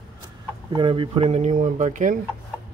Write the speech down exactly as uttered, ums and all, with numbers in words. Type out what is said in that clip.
We're gonna be putting the new one back in.